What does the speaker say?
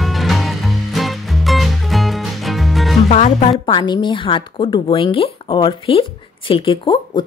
बार बार पानी में हाथ को डुबोएंगे और फिर छिलके को।